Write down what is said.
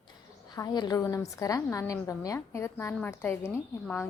Hi ಎಲ್ರಿಗೂ ನಮಸ್ಕಾರ, ನಾನು ನಿಮ್ಮ ರಮ್ಯಾ. ಇವತ್ತು ನಾನು ಮಾಡ್ತಾಯಿದ್ದೀನಿ ಮಾವಿನ.